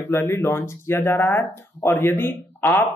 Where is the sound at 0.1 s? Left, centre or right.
Left.